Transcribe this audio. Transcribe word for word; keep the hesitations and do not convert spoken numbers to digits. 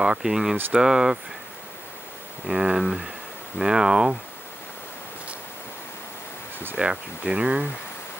Talking and stuff. And now, this is after dinner.